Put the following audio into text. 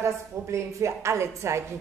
Das Problem für alle Zeiten.